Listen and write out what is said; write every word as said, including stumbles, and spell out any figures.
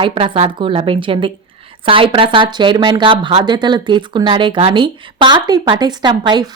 సాయి ప్రసాద్కు లభించింది. సాయి ప్రసాద్ చైర్మన్గా బాధ్యతలు తీసుకున్నాడే గాని పార్టీ పటిష్టంపై.